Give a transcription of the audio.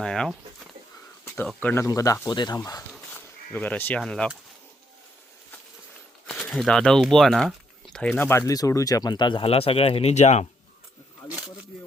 नाही हाव. तर अकडनं तुमका दाखवते, थांबा. बघा, रशी आणला. हे दादा उभो आहे ना, थंय ना बादली सोडूच्या, पण ता झाला सगळ्या ह्यानी जाम.